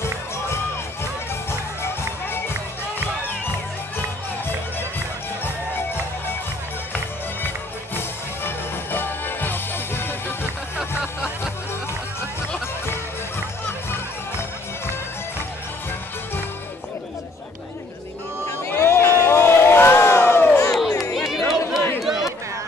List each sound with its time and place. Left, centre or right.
1.5 s music: left
8.9 s music: left
18.7 s crowd: left
21.3 s chatter: centre
22.0 s a sound: centre